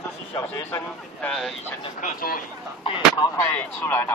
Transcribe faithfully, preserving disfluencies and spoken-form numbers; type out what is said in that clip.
这是小学生呃以前的课桌椅被淘汰出来的。